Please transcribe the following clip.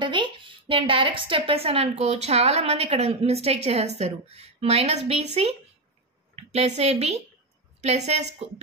నేను direct step వేసాను అనుకో, చాలా మంది ఇక్కడ మిస్టేక్ చేసేస్తారు. Minus BC plus AB plus A.